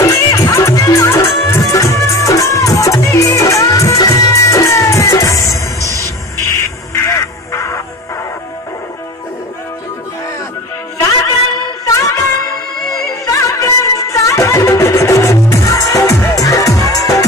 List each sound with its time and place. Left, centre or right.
0.0 s music: left
5.9 s music: right
6.4 s music: left
11.0 s music: left
11.8 s music of bollywood: left
13.2 s music: left